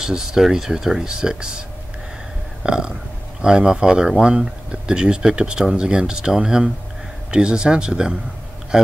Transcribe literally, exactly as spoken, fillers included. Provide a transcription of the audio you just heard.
Verses thirty through thirty-six. Um, I and my Father are one. The Jews picked up stones again to stone him. Jesus answered them, I